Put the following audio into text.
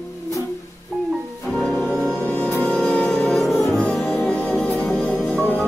(no speech)